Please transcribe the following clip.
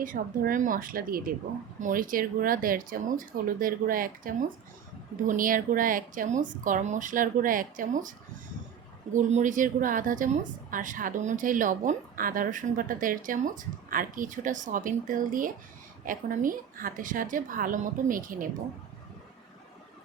সব ধরনের মশলা দিয়ে দেব। মরিচের গুঁড়া 1.5 চামচ, হলুদের গুঁড়া 1 চামচ, ধনিয়ার গুঁড়া 1 চামচ, গরম মশলার গুঁড়া 1 চামচ, গোলমরিচের গুঁড়া আধা চামচ আর স্বাদ অনুযায়ী লবণ, আদা রসুন বাটা 1.5 চামচ আর কিছুটা সয়াবিন তেল দিয়ে এখন আমি হাতের সাহায্যে ভালো মতো মেখে নেব।